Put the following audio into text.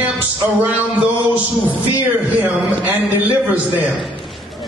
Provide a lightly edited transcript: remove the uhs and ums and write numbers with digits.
Camps around those who fear him and delivers them.